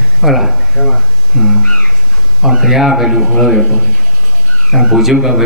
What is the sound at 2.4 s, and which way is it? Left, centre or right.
A man's voice, centre.